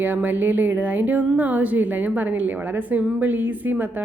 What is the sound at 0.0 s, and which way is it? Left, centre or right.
Speech, right.